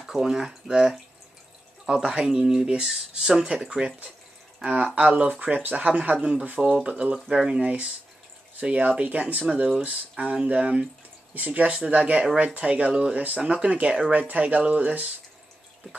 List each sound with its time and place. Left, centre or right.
0.0 s speech: centre
4.6 s speech: right
7.2 s speech: centre
8.5 s speech: right